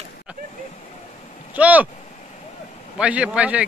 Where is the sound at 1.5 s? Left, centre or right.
Centre.